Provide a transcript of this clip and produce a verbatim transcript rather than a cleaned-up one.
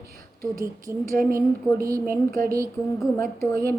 துதிக்கின்ற மென்கொடி மென்கடி குங்குமத் தோய.